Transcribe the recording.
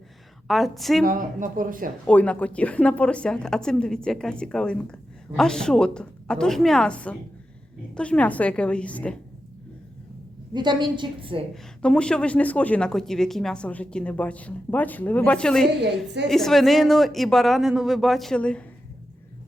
А цим. На поросят. Ой, на котів, на поросят. А цим дивіться, яка цікавинка. А що то? А то ж м'ясо. То ж м'ясо, яке ви їсте. Вітамінчик С. Тому що ви ж не схожі на котів, які м'ясо в житті не бачили. Бачили? Ви бачили яйце, і свинину, і баранину ви бачили.